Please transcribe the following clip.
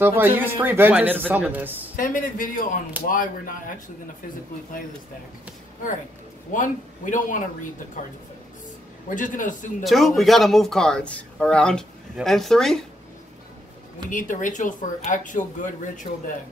So if I use Free Vengeance to summon this. 10-minute video on why we're not actually going to physically play this deck. Alright. One, we don't want to read the card effects. We're just going to assume that. Two, we got to move cards around. Yep. And three, we need the rituals for actual good ritual deck.